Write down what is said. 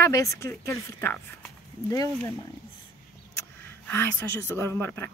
Cabeça que ele fritava. Deus é mais. Ai, só Jesus, agora vamos embora pra